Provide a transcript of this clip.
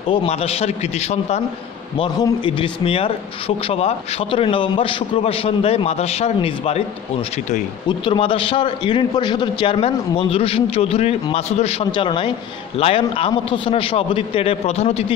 ও মাদ্রাসার কৃতি সন্তান মরহুম ইদ্রিস মিয়ার শোকসভা 17 নভেম্বর শুক্রবার সন্ধ্যায় মাদ্রাসার নিজ বাড়িত অনুষ্ঠিত হয়। উত্তর মাদার্শার ইউনিয়ন পরিষদের চেয়ারম্যান মঞ্জুর হোসেন চৌধুরী মাসুদের সঞ্চালনায় লায়ন আহমদ হোসেনের সভাপতিত্বে প্রধান অতিথি।